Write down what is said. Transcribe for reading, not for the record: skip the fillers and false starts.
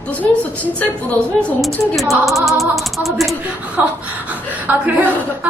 너 속눈썹 진짜 예쁘다. 속눈썹 엄청 길다. 네. 아, 그래요?